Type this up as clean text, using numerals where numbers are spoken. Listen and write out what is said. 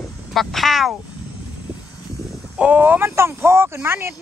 บักพร้าว โอ้ มันต้องโผล่ขึ้นมานิด